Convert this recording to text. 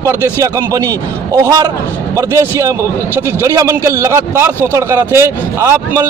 परदेसिया कंपनी ओहर परदेसिया छत्तीसगढ़िया मन के लगातार शोषण करत है। आप मन।